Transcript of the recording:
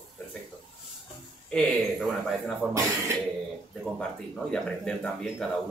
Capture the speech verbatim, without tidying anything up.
Perfecto. Eh, pero bueno, me parece una forma útil de, de compartir, ¿no? Y de aprender también cada uno.